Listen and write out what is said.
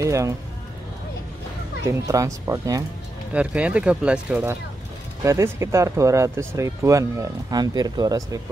Yang tim transportnya harganya $13, berarti sekitar 200 ribuan kayaknya, hampir 200 ribu.